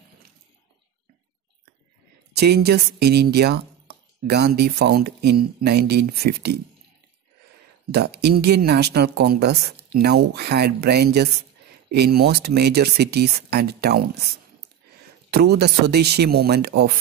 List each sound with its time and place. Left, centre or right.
2.3 s speech: right
7.9 s speech: right
15.3 s speech: right